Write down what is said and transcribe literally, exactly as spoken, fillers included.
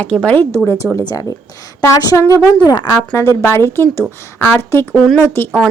একেবারেই দূরে চলে যাবে। তার সঙ্গে বন্ধুরা, আপনাদের বাড়ির কিন্তু আর্থিক উন্নতি।